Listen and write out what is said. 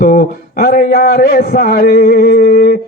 तो अरे यारे सारे।